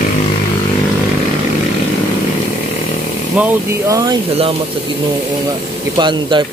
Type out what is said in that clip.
Mao di ay, salamat sa Ginoo nga ipaandar.